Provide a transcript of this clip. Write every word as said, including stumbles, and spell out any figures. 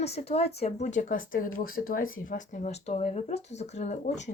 Ситуація, будь-яка з тих двох ситуацій вас не влаштовує. Ви просто закрили очі.